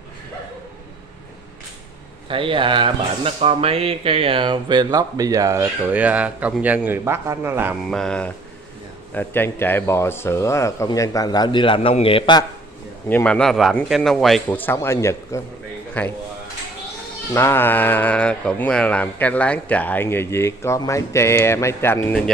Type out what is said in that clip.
Thấy bệnh nó có mấy cái vlog bây giờ tụi công nhân người Bắc á, nó làm trang trại bò sữa, công nhân ta là đi làm nông nghiệp á, nhưng mà nó rảnh cái nó quay cuộc sống ở Nhật á, hay nó cũng làm cái lán trại người Việt có mái che mái tranh.